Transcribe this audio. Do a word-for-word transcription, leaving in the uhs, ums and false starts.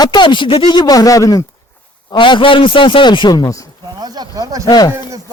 Hatta bir şey dediği gibi Bahri abinin. Ayaklarını ıslansa da bir şey olmaz. Islanacak kardeş. He.